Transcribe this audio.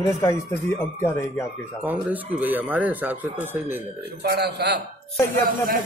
कांग्रेस का स्थिति अब क्या रहेगी आपके हिसाब? कांग्रेस की भाई हमारे हिसाब से तो सही नहीं लग रही। ये अपने अपने।